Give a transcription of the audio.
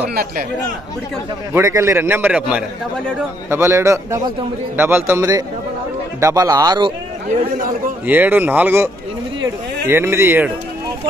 గుడికెళ్ళి నెంబర్ చెప్పు మరి. 77 99 99 66 74 87.